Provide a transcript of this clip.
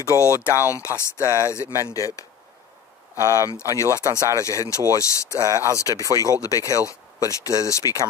Go down past, is it Mendip? On your left hand side as you're heading towards Asda before you go up the big hill where the speed camera.